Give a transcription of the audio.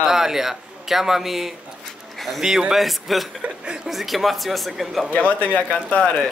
Italia, chiamami. Vi iubesc. Cum zic, chemați-mă să cânt la voi. Chiamate-mi a cantare.